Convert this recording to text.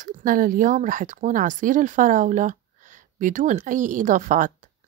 وصفتنا لليوم رح تكون عصير الفراولة بدون أي إضافات.